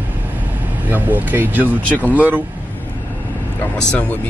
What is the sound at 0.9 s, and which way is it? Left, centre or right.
Speech, right.